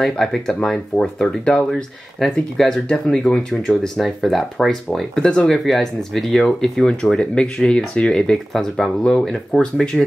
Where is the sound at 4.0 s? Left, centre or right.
Centre.